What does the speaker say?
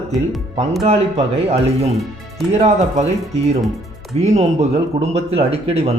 பங்காளி பகை அழியும். தீராத பகை தீரும். வீண் வம்புகள் குடும்பத்தில் அடிக்கடி.